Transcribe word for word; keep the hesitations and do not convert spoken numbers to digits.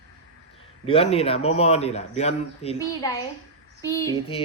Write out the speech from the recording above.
เดือนนี่นะมอมอนี่แหละเดือนที่ ปีใดปี ปีที่